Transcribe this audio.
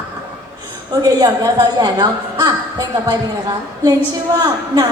โอเคหยอกแล้วเขาแย่เนาะอ่ะเพลงต่อไปเพลงอะไรคะ เพลงชื่อว่าหนาว